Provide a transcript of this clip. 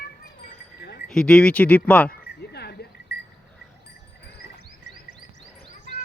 ही देवीची दीपमाळ.